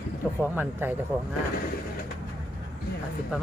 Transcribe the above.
เจ้าของมั่นใจเจ้าของงาม อาจสิประ